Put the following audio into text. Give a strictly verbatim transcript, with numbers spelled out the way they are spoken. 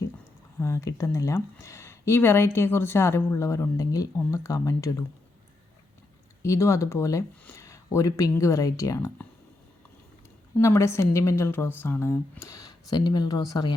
കിട്ടുന്നില്ല. ഈ വെറൈറ്റിയെക്കുറിച്ച് അറിവുള്ളവരുണ്ടെങ്കിൽ ഒന്ന് കമന്റ് ഇടൂ. ഇതും അതുപോലെ ഒരു പിങ്ക് വെറൈറ്റിയാണ്. നമ്മുടെ സെൻറ്റിമെന്റൽ റോസാണ്. സെൻറ്റിമെന്റൽ റോസ് അറിയാം.